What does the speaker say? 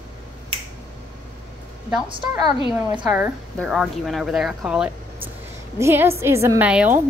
Don't start arguing with her. They're arguing over there, I call it. This is a male.